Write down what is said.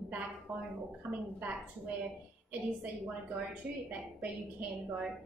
Back home or coming back to where it is that you want to go to, that where you can go.